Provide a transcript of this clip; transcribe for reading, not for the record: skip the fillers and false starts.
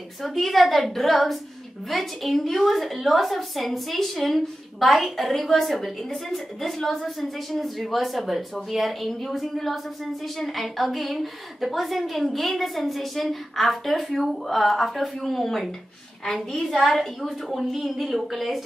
So these are the drugs which induce loss of sensation by reversible. In the sense, this loss of sensation is reversible. So we are inducing the loss of sensation and again the person can gain the sensation after few moment. And these are used only in the localized